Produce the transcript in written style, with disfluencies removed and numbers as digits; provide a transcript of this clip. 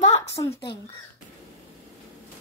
Unbox something.